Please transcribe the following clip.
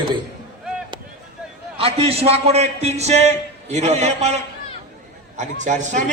आतिश वाकोडे 300 हिरवा आणि हे आणि 400.